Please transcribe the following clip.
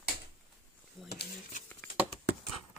Wait a minute.